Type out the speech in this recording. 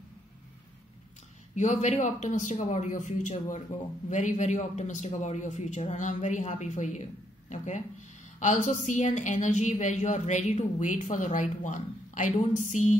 You're very optimistic about your future, Virgo. Very, very optimistic about your future. And I'm very happy for you. Okay. I also see an energy where you are ready to wait for the right one. I don't see